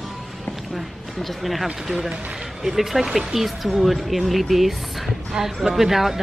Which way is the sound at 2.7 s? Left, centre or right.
Centre.